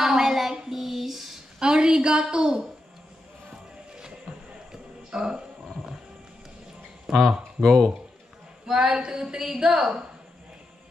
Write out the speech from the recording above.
I like this. Arigato. Oh. Ah, go. 1, 2, 3, go!